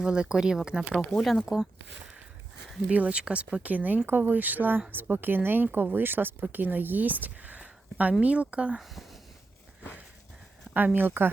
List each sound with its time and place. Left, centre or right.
0.0 s speech: centre
1.1 s speech: centre
2.9 s speech: right
10.8 s speech: right